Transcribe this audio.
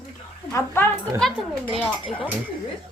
아빠랑 똑같은 건데요, 이거?